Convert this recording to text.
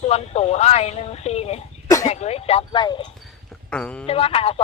ส่วนโตอ้าย 14 นี่ แม่ก็เลยจับไว้ แต่ว่า